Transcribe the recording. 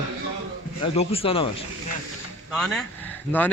9 tane var. Nane? Nane.